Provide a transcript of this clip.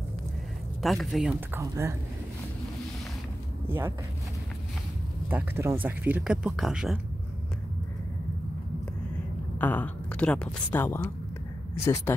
Tak wyjątkowe jak ta, którą za chwilkę pokażę, a która powstała ze